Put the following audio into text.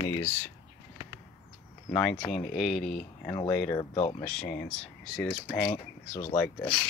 These 1980 and later built machines. You see this paint? This was like this.